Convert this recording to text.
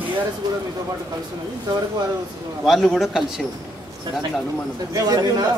TRS కూడా మీతో పాటు కలుస్తున్నది. ఇంతవరకు వాళ్ళు కూడా కలిసే ఉంటారు, దాంట్లో అనుమానం.